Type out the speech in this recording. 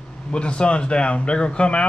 When the sun's down, they're gonna come out.